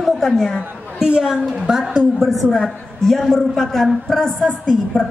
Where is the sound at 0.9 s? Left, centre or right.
Centre.